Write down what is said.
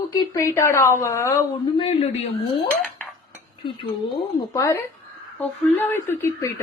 தூக்கிட்டு போயிட்டாடா அவ. ஒண்ணுமே இல்லடி அம்மு. சுச்சோ, உங்க பாரு, அவ ஃபுல்லாவே தூக்கிட்டு போயிட்டா.